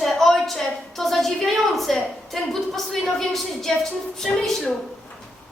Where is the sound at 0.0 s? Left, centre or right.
Centre.